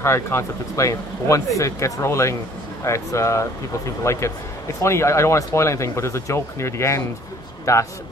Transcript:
Hard concept to explain, but once it gets rolling, it's people seem to like it. It's funny, I don't want to spoil anything, but there's a joke near the end that